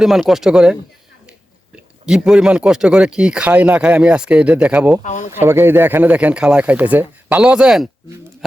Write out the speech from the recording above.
পরিমাণ কষ্ট করে, কি পরিমাণ কষ্ট করে কি খায় না খায় আমি আজকে এটা দেখাবো সবাইকে। এই যে এখানে দেখেন খালা খাইতেছে। ভালো আছেন?